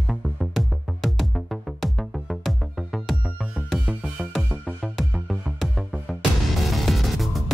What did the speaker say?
(no speech)